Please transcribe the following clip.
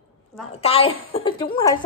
Cay, chúng hơi.